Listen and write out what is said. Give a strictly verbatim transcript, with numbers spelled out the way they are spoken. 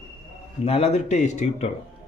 എന്നാലത് taste കിട്ടുള്ളൂ.